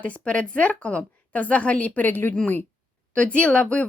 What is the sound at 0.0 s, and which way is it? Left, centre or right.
A woman's voice, centre.